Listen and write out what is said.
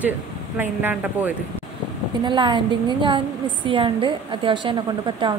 പ്ലെയിനിലാണ് പോയത്. പിന്നെ ലാൻഡിങ് ഞാൻ മിസ് ചെയ്യാണ്ട് അത്യാവശ്യം എന്നെ കൊണ്ട് പറ്റാവുന്ന.